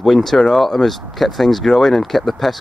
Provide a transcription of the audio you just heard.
Winter and autumn has kept things growing and kept the pests